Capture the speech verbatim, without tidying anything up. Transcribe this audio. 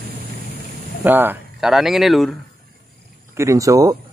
Nah, carane ngene, Lur. Iki rinso.